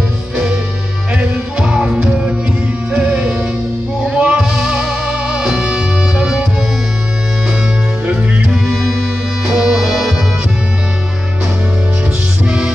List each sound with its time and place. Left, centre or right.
1.6 s music: centre
8.1 s music: centre
12.4 s music: centre